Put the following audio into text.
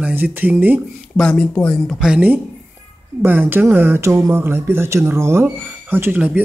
លែង setting នេះបាទមានពណ៌ប្រភេទនេះបាទអញ្ចឹងចូលមកកន្លែងពាក្យថា general ហើយចុចកន្លែងពាក្យ។